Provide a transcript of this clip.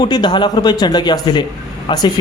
कोटी 10 लाख रुपये चंडक यास दिले. असे.